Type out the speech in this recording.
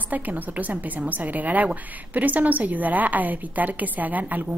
Hasta que nosotros empecemos a agregar agua, pero esto nos ayudará a evitar que se hagan algún